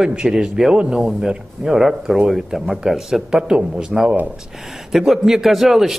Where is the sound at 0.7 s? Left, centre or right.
Centre.